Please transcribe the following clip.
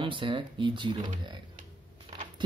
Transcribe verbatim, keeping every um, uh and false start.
है ये जीरो हो जाएगा।